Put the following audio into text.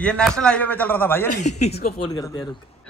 ये national highway पे चल रहा था भाई अभी। इसको फोन करते हैं, रुक।